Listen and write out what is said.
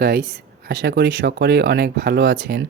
Guys, আশা করি সকলেই অনেক ভালো আছেন।